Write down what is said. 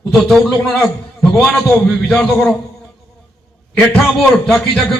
હું તો 14 લોકનો નાથ ભગવાન હતો, વિચાર તો કરો. એઠા બોર ચાખી ચાખી.